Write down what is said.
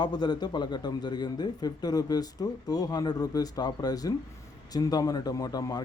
Top ధర అయితే పలకటం జరిగింది. ₹50 to ₹200 top price in Chintamani tomato market.